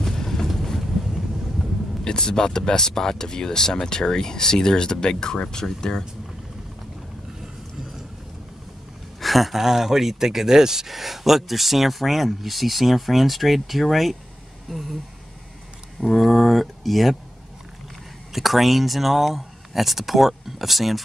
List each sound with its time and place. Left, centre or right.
0.0 s vehicle: centre
2.0 s speech: centre
9.2 s speech: centre
16.0 s speech: centre
18.3 s speech: centre